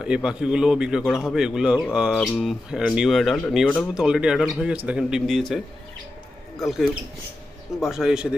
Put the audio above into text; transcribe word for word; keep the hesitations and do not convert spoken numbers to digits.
এই পাখিগুলো বিক্রয় করা হবে। এগুলো new adult, new adult বলতে অলরেডি অ্যাডাল্ট হয়ে গেছে। দেখেন ডিম দিয়েছে, কালকে বাসায় এসে।